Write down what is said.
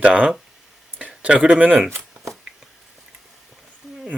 자, 그러면은